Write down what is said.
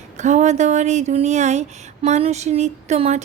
খাওয়া দাওয়ার এই দুনিয়ায় মানুষ নিত্য মাটি।